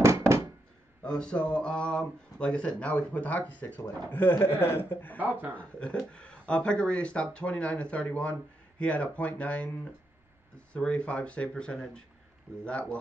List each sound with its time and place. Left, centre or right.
0.0 s a sound: right
1.0 s a man's voice: centre; by 5.2 s left
5.2 s speech: right
5.5 s speech: centre
10.7 s speech: centre